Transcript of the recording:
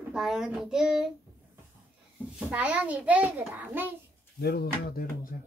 나연이들, 그 다음에 내려놓으세요, 내려놓으세요.